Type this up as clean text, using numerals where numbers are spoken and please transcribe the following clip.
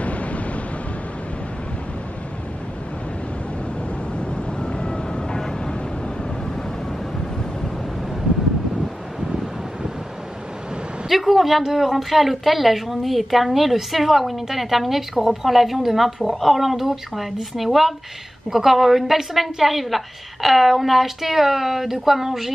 Du coup on vient de rentrer à l'hôtel, la journée est terminée, le séjour à Wilmington est terminé puisqu'on reprend l'avion demain pour Orlando puisqu'on va à Disney World. Donc encore une belle semaine qui arrive là. On a acheté de quoi manger.